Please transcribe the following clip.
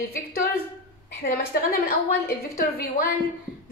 ال vectors، إحنا لما اشتغلنا من أول ال vector V1.